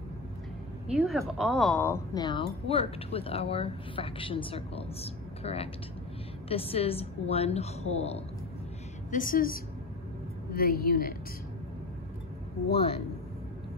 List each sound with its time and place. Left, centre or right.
0.8 s a woman's voice: centre; by 11.1 s left